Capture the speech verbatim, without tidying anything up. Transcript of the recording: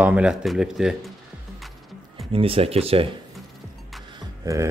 Davam elətdirilibdir. İndi isə keçək.